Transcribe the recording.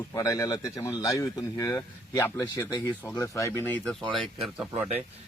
पडायला, त्याच्यामुळे लाईव्ह इथून हे हे आपलं शेत आहे. हे सगळं सोयाबीन आहे. इथं 16 एकरचा प्लॉट आहे.